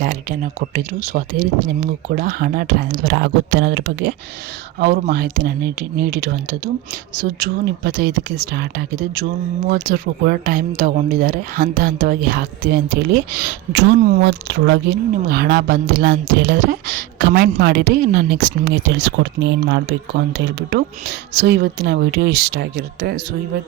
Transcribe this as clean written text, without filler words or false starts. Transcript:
ಕ್ಲಾರಿಟಿಯನ್ನು ಕೊಟ್ಟಿದ್ದರು. ಸೊ ಅದೇ ರೀತಿ ನಿಮಗೂ ಕೂಡ ಹಣ ಟ್ರಾನ್ಸ್ಫರ್ ಆಗುತ್ತೆ ಅನ್ನೋದ್ರ ಬಗ್ಗೆ ಅವರು ಮಾಹಿತಿನ ನೀಡಿರುವಂಥದ್ದು. ಸೊ ಜೂನ್ 25ಕ್ಕೆ ಸ್ಟಾರ್ಟ್ ಆಗಿದೆ. ಜೂನ್ 30ರವರೆಗೂ ಕೂಡ ಟೈಮ್ ತೊಗೊಂಡಿದ್ದಾರೆ, ಹಂತ ಹಂತವಾಗಿ ಹಾಕ್ತೀವಿ ಅಂಥೇಳಿ. ಜೂನ್ 30ರೊಳಗೇನು ನಿಮ್ಗೆ ಹಣ ಬಂದಿಲ್ಲ ಅಂತ ಹೇಳಿದ್ರೆ ಕಮೆಂಟ್ ಮಾಡಿರಿ, ನಾನು ನೆಕ್ಸ್ಟ್ ನಿಮಗೆ ತಿಳಿಸ್ಕೊಡ್ತೀನಿ ಏನು ಮಾಡಬೇಕು ಅಂತ ಹೇಳ್ಬಿಟ್ಟು. ಸೊ ಇವತ್ತಿನ ವಿಡಿಯೋ ಇಷ್ಟ ಆಗಿರುತ್ತೆ. ಸೊ ಇವತ್ತು.